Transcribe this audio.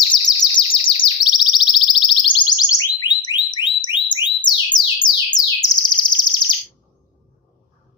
(no speech)